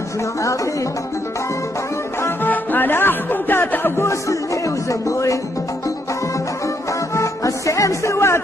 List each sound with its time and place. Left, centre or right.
2.4 s music: left
7.2 s music: left